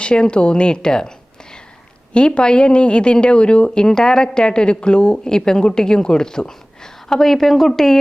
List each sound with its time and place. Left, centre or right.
0.0 s speech: left
2.1 s a woman's voice: left; by 7.9 s centre